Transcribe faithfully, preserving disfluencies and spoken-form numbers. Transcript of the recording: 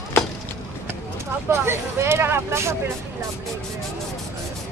Papá, me voy a ir a la plaza, pero sin la Play, creo.